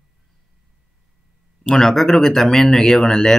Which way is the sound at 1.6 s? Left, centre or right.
Centre.